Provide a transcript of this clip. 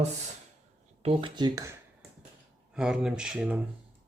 Ток тік гарним чином.